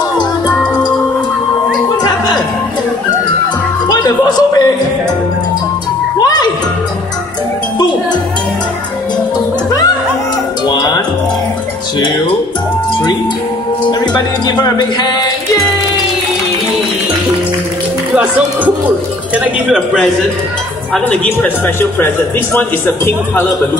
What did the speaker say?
What happened? Why the ball so big? Why? Boom! One, two, three. Everybody give her a big hand. Yay! You are so cool. Can I give you a present? I'm going to give her a special present. This one is a pink color balloon.